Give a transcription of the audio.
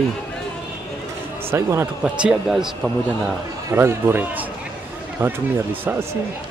Sasa hivi wanatupa tear gas pamoja na live bullets, wanatumia risasi.